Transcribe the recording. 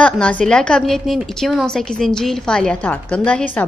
Nazirlər Kabinetinin 2018-ci il fəaliyyəti haqqında hesabat.